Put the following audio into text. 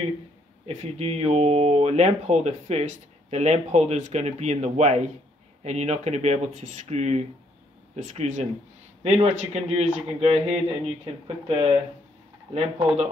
If you do your lampholder first, the lamp holder is going to be in the way and you're not going to be able to screw the screws in. Then what you can do is you can go ahead and you can put the lamp holder